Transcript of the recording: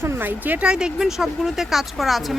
নাই, যেটাই দেখবেন সবগুলোতে কাজ করা আছে।